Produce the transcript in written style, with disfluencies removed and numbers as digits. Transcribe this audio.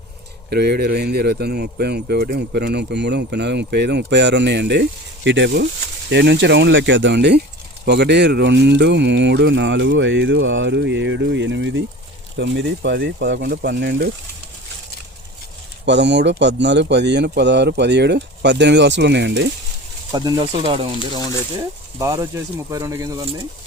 27, 28, 29, 30, 31, 32, 33, 34, 35, 36 ఉన్నాయండి. ఈ టైపు 7 నుంచి రౌండ్ లెక్కేద్దామండి. 1, 2, 3, 4, 5, 6, 7, 8, 9, 10, 11, 12, 13, 14, 15, 16, 17, 18 వరుసలు ఉన్నాయండి. 18 వరుసలు రావడం ఉంది రౌండ్ అయితే. బార్ వచ్చేసి 32 గింజలు ఉన్నాయి.